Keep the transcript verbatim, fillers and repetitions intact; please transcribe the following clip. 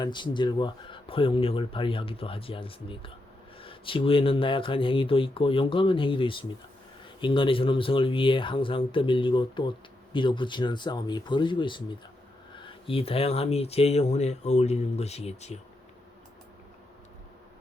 친절과 포용력을 발휘하기도 하지 않습니까? 지구에는 나약한 행위도 있고 용감한 행위도 있습니다. 인간의 존엄성을 위해 항상 떠밀리고 또 밀어붙이는 싸움이 벌어지고 있습니다. 이 다양함이 제 영혼에 어울리는 것이겠지요.